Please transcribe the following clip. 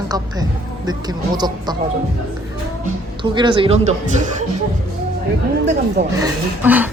카페 느낌 오졌다. 맞아. 독일에서 이런 데 없지. 여기 홍대 감성 아니야?